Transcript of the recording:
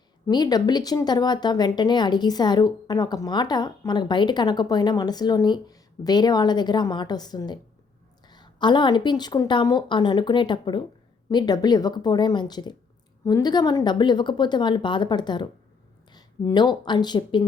మీరు డబ్బులు ఇచ్చిన తర్వాత వెంటనే అడిగేశారు అని ఒక మాట మనకు బయటకు అనకపోయినా మనసులోని వేరే వాళ్ళ దగ్గర ఆ మాట వస్తుంది. అలా అనిపించుకుంటాము అని అనుకునేటప్పుడు మీరు డబ్బులు ఇవ్వకపోవడమే మంచిది. ముందుగా మనం డబ్బులు ఇవ్వకపోతే వాళ్ళు బాధపడతారు. నో అని చెప్పింది.